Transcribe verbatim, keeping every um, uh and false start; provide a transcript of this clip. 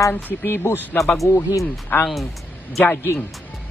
Si Phoebus na baguhin ang judging.